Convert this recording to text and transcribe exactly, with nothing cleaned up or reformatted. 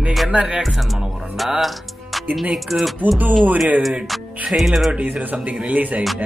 இன்னைக்கு என்ன ரியாக்ஷன் பண்ண போறோம்டா? இன்னைக்கு புது ஒரு ட்ரெய்லரோ டீசரோ சம்திங் ரிலீஸ் ஆயிட்டு.